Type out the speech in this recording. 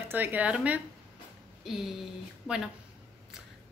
Esto de quedarme y bueno.